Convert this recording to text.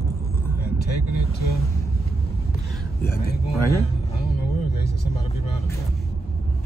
And taking it to. Yeah, right here? I don't know where they said somebody be round the back.